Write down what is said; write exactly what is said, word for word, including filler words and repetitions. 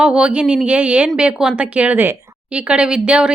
ಹೋಗಿ ನಿನಗೆ ಏನು ಬೇಕು ಅಂತ ಕೇಳಿದೆ. ಈ ಕಡೆ ವಿದ್ಯಾ ಅವರು.